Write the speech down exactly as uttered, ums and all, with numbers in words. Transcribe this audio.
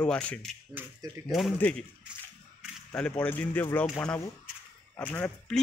ভালোবাসেন মন থেকে, তাহলে পরের দিন দিয়ে ব্লগ বানাবো। আপনারা প্লিজ।